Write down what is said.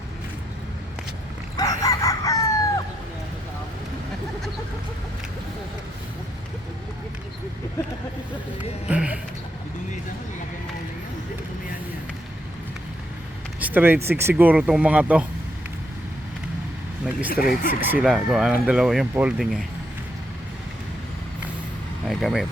Straight six siguro tong mga to. Nag straight six sila. Gawa ng dalawa yung folding eh. Ay kami.